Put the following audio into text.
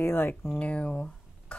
Like new.